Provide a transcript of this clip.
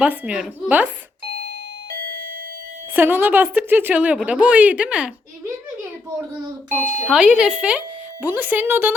Basmıyorum. Bas. Sen ona bastıkça çalıyor burada. Bu iyi değil mi? Emir mi gelip oradan alıp basacak? Hayır Efe. Bunu senin odana